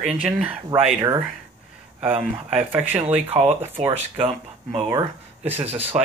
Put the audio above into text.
Engine Ryder. I affectionately call it the Forrest Gump mower. This is a